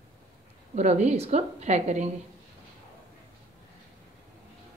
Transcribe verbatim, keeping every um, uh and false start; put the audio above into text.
और अभी इसको फ्राई करेंगे।